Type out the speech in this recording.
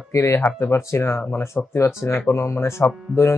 করে হাঁটতে পারছি না, মানে শক্তি পাচ্ছি না কোনো, মানে সব দৈনন্দিন।